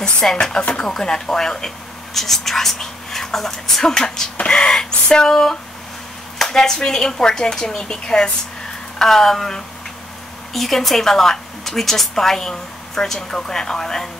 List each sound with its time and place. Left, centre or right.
0.4 s a woman's voice: left